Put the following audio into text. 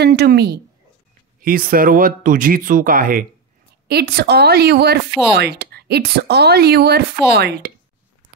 To me. ही सर्व तुझी चूक आहे. It's all your fault. It's all your fault.